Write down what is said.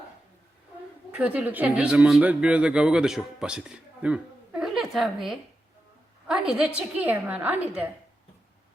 Kötülükten Çünkü hiçbir zamanda biraz da kavga da çok basit. Değil mi? Öyle tabii. Ani de çıkıyor hemen, ani de.